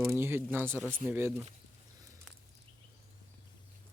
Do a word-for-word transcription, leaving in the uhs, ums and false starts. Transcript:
Ні геть дна зараз не видно.